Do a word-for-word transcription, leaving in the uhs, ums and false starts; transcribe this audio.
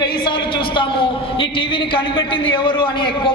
వెయ్యి సార్లు చూస్తాము, ఈ టీవీని కనిపెట్టింది ఎవరు అని ఎక్కువ.